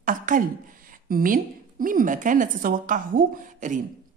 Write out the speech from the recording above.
أقل مما كانت تتوقعه ريم.